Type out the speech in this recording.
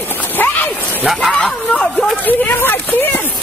Hey! No, no, don't you hit my kids!